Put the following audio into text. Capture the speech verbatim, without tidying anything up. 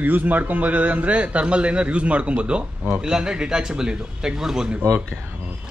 Use ಮಾಡ್ಕೊಂಬೋದು ಅಂದ್ರೆ thermal liner use ಮಾಡ್ಕೊಬೋದು, ಇಲ್ಲಾಂದ್ರೆ ಡಿಟ್ಯಾಚಬಲ್ ಇದು ತೆಗ್ದ್ಬಿಡ್ಬೋದು ನೀವು. Okay okay.